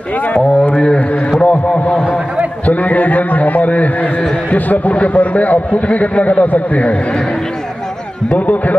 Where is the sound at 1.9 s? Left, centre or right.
Left.